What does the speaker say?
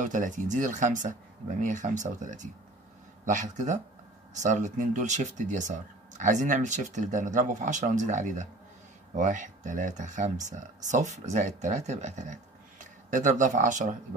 130، زيد الخمسة يبقى 135. لاحظ كده صار الاتنين دول shifted يسار. عايزين نعمل shift لده، نضربه في 10 ونزيد عليه ده. 1 3 5 0 زائد 3 يبقى 3. اضرب ده في 10 يبقى.